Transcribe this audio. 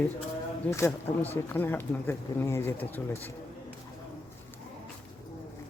যেটা আমি সেখানে আপনাদেরকে নিয়ে যেতে চলেছি।